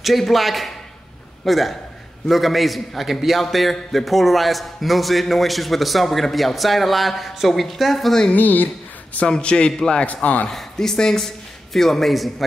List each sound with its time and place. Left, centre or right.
0.0 s a man's voice: centre
8.4 s a woman's voice: left
9.3 s a man's voice: centre
10.0 s speech: left
10.5 s speech: centre